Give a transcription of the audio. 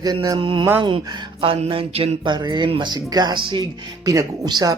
Namang nandyan pa rin, masigasig, pinag-uusapan.